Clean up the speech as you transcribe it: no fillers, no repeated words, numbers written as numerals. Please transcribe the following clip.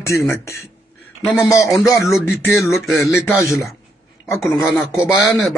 Normalement, on doit l'auditer l'étage là. Akono na kobaya ne.